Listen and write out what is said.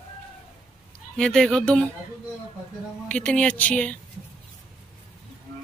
ये देखो दुम कितनी अच्छी है।